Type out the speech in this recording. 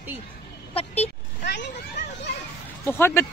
पट्टी। बहुत।